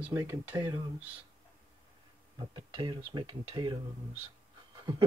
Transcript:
Making potatoes. My potatoes making potatoes.